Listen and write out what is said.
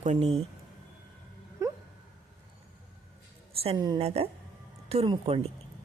కొన్ని సన్నగా తురుముకోండి.